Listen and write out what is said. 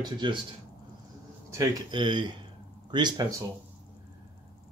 To just take a grease pencil.